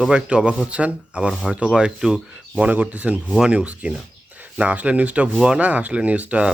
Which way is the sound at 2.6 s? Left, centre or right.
Right.